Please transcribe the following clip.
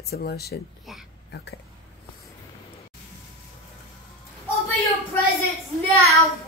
Some lotion? Yeah. Okay. Open your presents now.